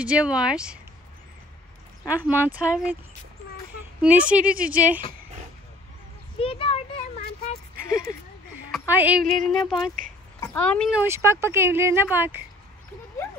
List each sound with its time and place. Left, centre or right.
0.0 s a woman's voice: centre
2.0 s a woman's voice: centre
4.0 s a woman's voice: centre
6.4 s a sound: centre
7.7 s a sound: right
8.7 s a woman's voice: centre